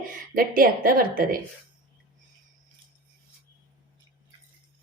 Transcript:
ಗಟ್ಟಿ ಆಗ್ತಾ ಬರ್ತದೆ.